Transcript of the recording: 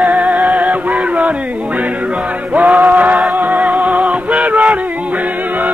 We're running. Oh, we're running.